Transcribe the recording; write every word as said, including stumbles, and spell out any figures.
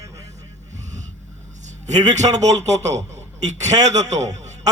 વિભીષણ બોલતો હતો એ ખેદ હતો.